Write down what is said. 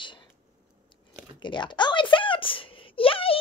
Get out. Oh, it's out! Yay!